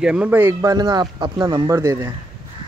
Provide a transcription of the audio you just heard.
अहमद भाई एक बार ना आप अपना नंबर दे दें।